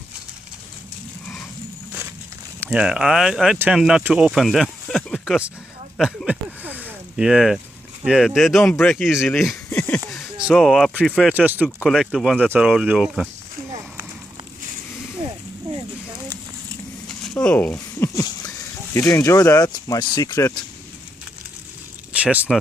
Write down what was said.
Yeah, I tend not to open them because yeah, they don't break easily. So I prefer just to collect the ones that are already open. Yeah, there we go. Oh, did you enjoy that? My secret chestnut.